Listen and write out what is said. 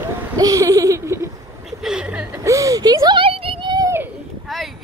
He's hiding it! Hey.